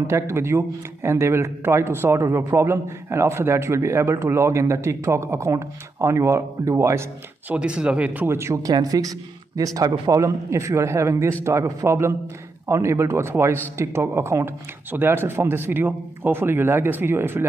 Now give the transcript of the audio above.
Contact with you and they will try to sort out your problem, and after that you will be able to log in the TikTok account on your device. So this is a way through which you can fix this type of problem if you are having this type of problem, unable to authorize TikTok account. So that's it from this video. Hopefully you like this video. If you